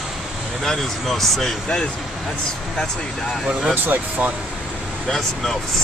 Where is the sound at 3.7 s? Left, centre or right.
Right.